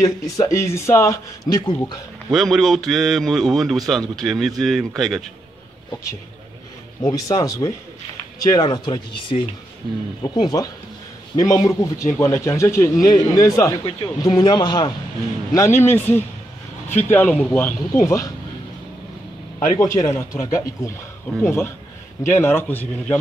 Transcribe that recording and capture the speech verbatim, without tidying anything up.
Isa- izi saha ndi kwibuka. Wewe muri wowe utuye mu- ubundi busanzwe utuye mu izi mu kahe gace? Okay, mu bisanzwe kera naturaga Igisenyi, urukumva? Nimba muri kumva Ikinyarwanda cyanje ke- ne- neza, ndi umunyamahanga, nta n'iminsi mfite hano mu Rwanda, urukumva? Ariko kera naturaga i Goma, urukumva? Ngewe narakoze ibintu bya.